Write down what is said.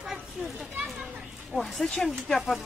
Ой, зачем дитя под